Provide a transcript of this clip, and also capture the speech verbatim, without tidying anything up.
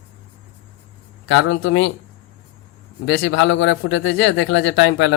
কারণ তুমি বেশি ভালো করে ফুটাতে যেয়ে দেখলে যে টাইম পেলে।